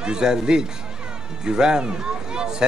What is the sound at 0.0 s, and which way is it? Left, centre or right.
A man's voice, centre.